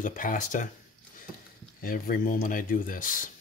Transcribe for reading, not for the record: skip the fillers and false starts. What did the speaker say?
The pasta every moment I do this.